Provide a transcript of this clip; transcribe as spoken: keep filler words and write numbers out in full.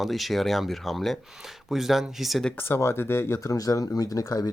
Anda işe yarayan bir hamle. Bu yüzden hissede kısa vadede yatırımcıların ümidini kaybettiği.